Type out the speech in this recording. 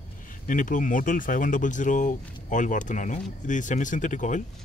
నేను ఇప్పుడు మోటుల్ 5100 ఆయిల్ వాడుతున్నాను. ఇది semi synthetic oil.